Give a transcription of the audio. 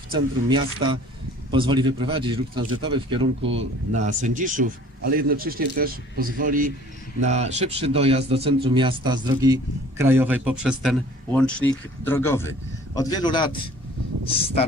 W centrum miasta pozwoli wyprowadzić ruch tranzytowy w kierunku na Sędziszów, ale jednocześnie też pozwoli na szybszy dojazd do centrum miasta z drogi krajowej poprzez ten łącznik drogowy. Od wielu lat